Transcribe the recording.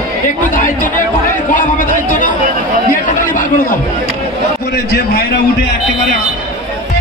একটু দায়িত্ব নিয়ে টোটালি কড়াভাবে দায়িত্ব নাও, নিয়ে টোটালি বার করে দাও। করে যে ভাইরা উঠে একেবারে।